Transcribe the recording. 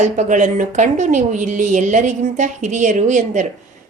ಕಲ್ಪಗಳನ್ನು ಕಂಡು ನೀವು ಇಲ್ಲಿ ಎಲ್ಲರಿಗಿಂತ ಹಿರಿಯರು ಎಂದರು.